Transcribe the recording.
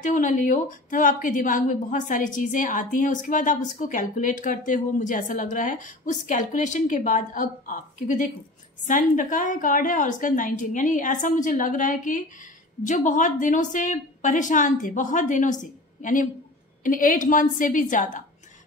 हो ना लियो, तब आपके दिमाग में बहुत सारी चीज़ें आती हैं, उसके बाद आप उसको कैलकुलेट करते हो। मुझे ऐसा लग रहा है उस कैलकुलेशन के बाद अब आप, क्योंकि देखो सन रखा है, कार्ड है और उसका 19, यानी ऐसा मुझे लग रहा है कि जो बहुत दिनों से परेशान थे, बहुत दिनों से, यानी 8 मंथ से भी ज़्यादा।